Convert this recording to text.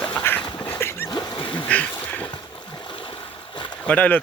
ওটা হলো।